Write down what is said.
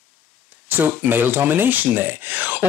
So male domination there.